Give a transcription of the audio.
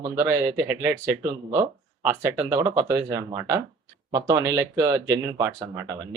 ముందర ఏదైతే head light set ఉందో ఆ సెట్ అంతా కూడా కొత్తది అనమాట. మొత్తం అన్ని like genuine parts అనమాట అవన్నీ.